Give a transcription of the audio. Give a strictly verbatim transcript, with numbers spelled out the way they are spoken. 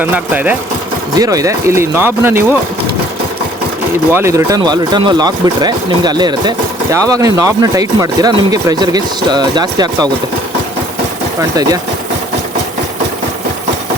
Run ಆಗ್ತಾ ಇದೆ, zero ಇದೆ. ಇಲ್ಲಿ ನಾಬ್ನ ನೀವು ಇದು ವಾಲ್, ಇದು return valve, return valve lock ಬಿಟ್ಟರೆ ನಿಮಗೆ ಅಲ್ಲೇ ಇರುತ್ತೆ. ಯಾವಾಗ ನೀವು ನಾಬ್ನ ಟೈಟ್ ಮಾಡ್ತೀರಾ, ನಿಮಗೆ ಪ್ರೆಷರ್ಗೆ ಜಾಸ್ತಿ ಆಗ್ತಾ ಹೋಗುತ್ತೆ. ಕಾಣ್ತಾ ಇದೆಯಾ?